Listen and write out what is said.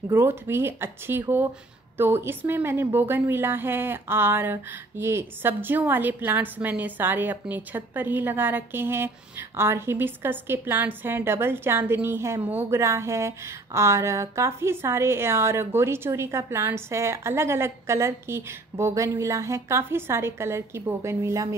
Growth भी अच्छी हो। तो इसमें मैंने बोगनविला है और ये सब्जियों वाले प्लांट्स मैंने सारे अपने छत पर ही लगा रखे हैं। और हिबिस्कस के प्लांट्स हैं, डबल चांदनी है, मोगरा है और काफ़ी सारे, और गोरी चोरी का प्लांट्स है, अलग अलग कलर की बोगनविला है, काफ़ी सारे कलर की बोगनविला।